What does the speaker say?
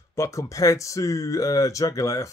But compared to Dyagilev,